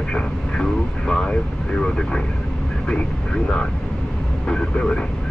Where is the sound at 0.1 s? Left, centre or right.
Centre.